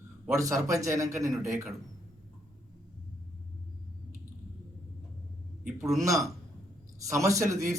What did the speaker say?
వాడు సర్పంచ్ అయినాక నిన్ను డేకడు. ఇప్పుడున్న సమస్యలు.